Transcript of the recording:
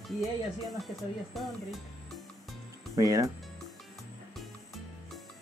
Y ella hacía unas quesadillas tan ricas. Mira.